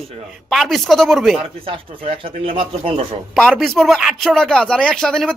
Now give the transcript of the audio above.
Per piece কত পড়বে? Per piece 800, একসাথে নিলে মাত্র 1500। পার পিস পড়বে 800 টাকা। যারা একসাথে নেবে।